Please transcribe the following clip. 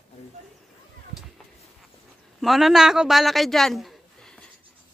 Mauna na ako, bala kay dyan.